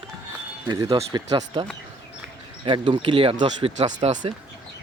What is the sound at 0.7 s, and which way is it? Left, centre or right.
Speech, centre.